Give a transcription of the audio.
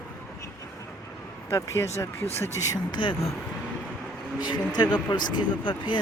Papieża Piusa X, świętego polskiego papieża.